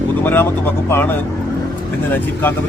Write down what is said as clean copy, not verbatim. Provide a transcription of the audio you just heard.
പൊതുമരാമത്ത് വകുപ്പാണ് എന്ന് നജീബ് കാന്തപുരം.